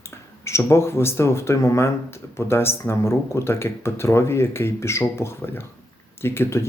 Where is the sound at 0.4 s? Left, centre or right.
Left.